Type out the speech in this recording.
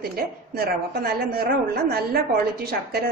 നിറവും. അപ്പൊ നല്ല നിറമുള്ള നല്ല ക്വാളിറ്റി ശർക്കര.